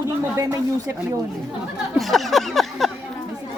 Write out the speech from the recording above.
Kunin mo, be, may Yusef yun.